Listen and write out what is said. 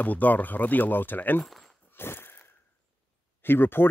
Abu Dharr radiyallahu ta'ala, he reported